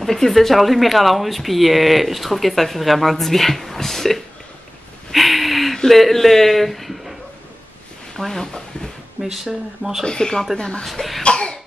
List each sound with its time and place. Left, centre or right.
0.0 s speech: centre
5.1 s a sound: centre
5.9 s speech: centre
8.2 s speech: centre
9.2 s speech: centre
10.0 s speech: left
10.9 s speech: centre
11.2 s cough: left